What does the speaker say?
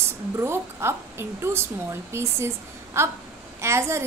Broke up into small pieces. अब as a